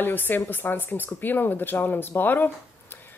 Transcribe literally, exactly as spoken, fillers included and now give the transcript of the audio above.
Vsem poslanskim skupinam v državnem zboru.